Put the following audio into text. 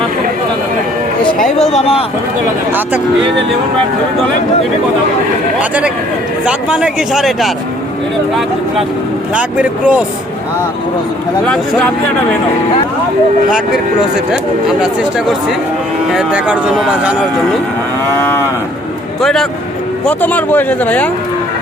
সাইবল বাবা। আচ্ছা আচ্ছা, এটা জাত মানে কি সার এটার? ফ্লেকভির ক্রস। ফ্লেকভির ক্রস এটা আমরা চেষ্টা করছি দেখার জন্য বা জানার জন্য। তো এটা কত মাস বয়স হয়েছে ভাইয়া?